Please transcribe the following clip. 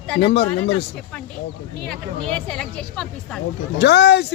Number చెప్పండి, నేను అక్కడ నేనే సెలెక్ట్ చేసి పంపిస్తాను. జై.